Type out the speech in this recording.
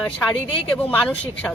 শারীরিক এবং মানসিক স্বাস্থ্য।